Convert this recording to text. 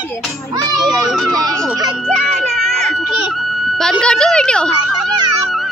बंद कर दो वीडियो।